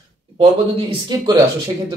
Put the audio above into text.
পর্ব যদি স্কিপ করে আসো সেক্ষেত্রে।